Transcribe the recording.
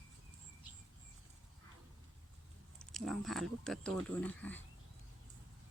ลองผ่าลูกโตๆดูนะคะ